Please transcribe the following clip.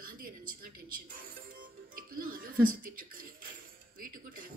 காந்தியை நினைச்சுதான் டென்ஷன். இப்பெல்லாம் அலோஃபா சுத்திட்டு இருக்காரு. வீட்டுக்கும் டைம்.